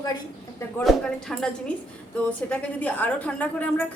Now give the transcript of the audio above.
একটা গরমকালে ঠান্ডা জিনিস, তো সেটাকে যদি আরও ঠান্ডা করে আমরা।